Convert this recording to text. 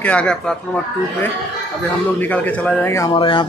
के आ गया platform number 2 पे। अभी हम लोग निकल के चला जाएंगे। हमारा यहाँ।